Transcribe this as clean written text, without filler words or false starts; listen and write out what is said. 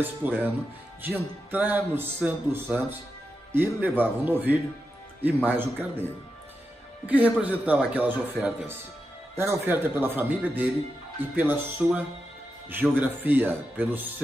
Por ano de entrar no Santo dos Santos e levava um novilho e mais um carneiro. O que representava aquelas ofertas? Era oferta pela família dele e pela sua geografia, pelo